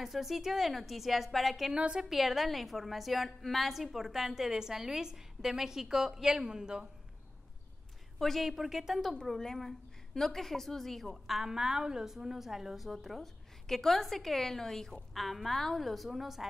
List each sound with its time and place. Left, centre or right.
0.0 s a woman's voice: centre
1.7 s a woman's voice: right
2.0 s a woman's voice: centre
8.2 s a woman's voice: centre
8.5 s a woman's voice: centre
9.3 s a woman's voice: centre